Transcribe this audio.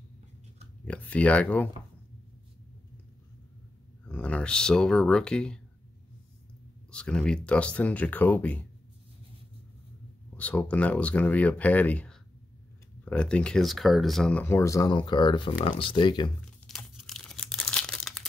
You got Thiago. And then our silver rookie is going to be Dustin Jacoby. I was hoping that was going to be a Patty, but I think his card is on the horizontal card, if I'm not mistaken.